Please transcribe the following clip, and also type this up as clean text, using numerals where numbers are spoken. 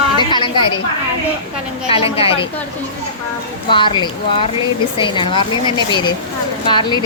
ഇത് കലങ്കാരി. കലങ്കാരി. വാർലി ഡിസൈനാണ്. വാർലി എന്ന് തന്നെ പേര്. വാർലി.